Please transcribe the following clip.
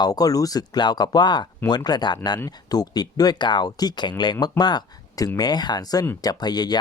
เขาก็รู้สึกราวกับว่าม้วนกระดาษนั้นถูกติดด้วยกาวที่แข็งแรงมากๆ ถึงแม้หานเซินจะพยาย